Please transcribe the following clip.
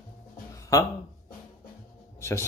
Ha.